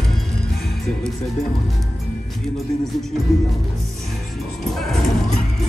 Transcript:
Це лице демона. Він один із учнів диявола.